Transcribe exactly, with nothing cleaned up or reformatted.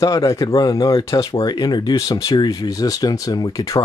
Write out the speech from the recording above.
Thought I could run another test where I introduce some series resistance and we could try.